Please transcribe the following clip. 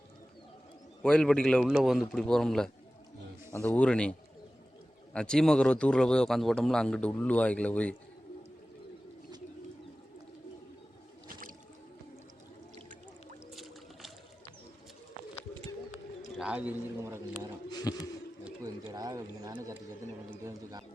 கோயில்பட்டிக்குள்ள உள்ளே வந்து இப்படி போகிறோம்ல அந்த ஊரணி, சீமக்கருவ தூரில் போய் உட்காந்து போட்டோம்ல, அங்கிட்டு உள்ளு வாய்க்குள்ள போய். ராகு இருந்திருக்க மாட்டேங்க நேரம். எப்போ இங்கே ராகு இங்கே நானும் சத்து சத்துன்னு விழுந்துக்கிட்டே இருந்துச்சு.